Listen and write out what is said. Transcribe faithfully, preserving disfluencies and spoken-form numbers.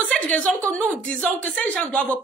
Cette raison que nous disons que ces gens doivent.